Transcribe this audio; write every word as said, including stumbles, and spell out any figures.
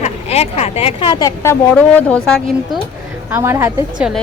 এক হাত এক হাত একটা বড় ধোসা কিন্তু আমার হাতে চলে।